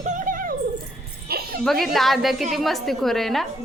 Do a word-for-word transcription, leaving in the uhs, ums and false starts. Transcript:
बघितलं आद्या किती मस्तीखोर आहे ना.